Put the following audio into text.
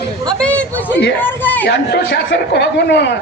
ಎಂಟು ಶಾಸ್ತ್ರಕ್ಕೆ ಹೋಗುನು.